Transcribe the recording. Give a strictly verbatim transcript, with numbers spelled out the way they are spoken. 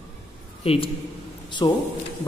eight. So